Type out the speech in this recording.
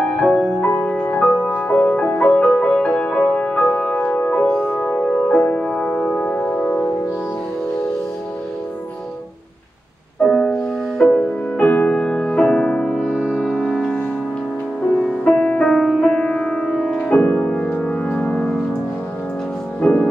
(no speech)